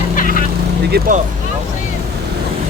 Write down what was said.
Sige po.